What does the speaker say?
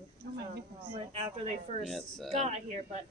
Oh my goodness. After they first got here, but.